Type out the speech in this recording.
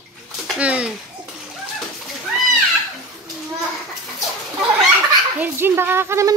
Elgin, baka ka naman.